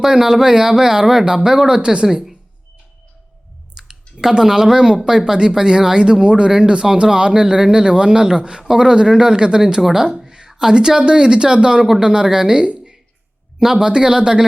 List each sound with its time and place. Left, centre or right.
0.0 s speech: centre
1.8 s speech: right
3.8 s speech: centre
8.6 s speech: centre
9.8 s speech: centre
10.2 s a sound: right
10.6 s speech: right
13.8 s speech: right